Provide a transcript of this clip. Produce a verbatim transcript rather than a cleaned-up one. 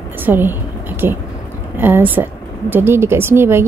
Sorry. Okay. Uh, so, jadi dekat sini bagi.